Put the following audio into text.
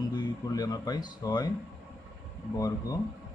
2 করলে আমরা পাই 6 বর্গ।